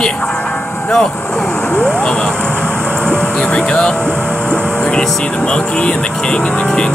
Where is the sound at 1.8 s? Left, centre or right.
Centre.